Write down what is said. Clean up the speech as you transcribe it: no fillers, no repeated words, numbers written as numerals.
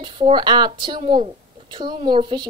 For two more fishing.